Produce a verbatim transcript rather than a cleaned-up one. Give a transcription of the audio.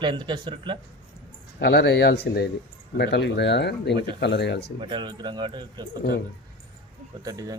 ఇట్లా ఎందుకు వేస్తారు ఇట్లా? కలర్ వేయాల్సిందే. ఇది మెటల్ కదా, దీనికి కలర్ వేయాల్సిందే. మెటల్ విగ్రహం కాబట్టి ఇట్లా కొత్త కొత్త డిజైన్.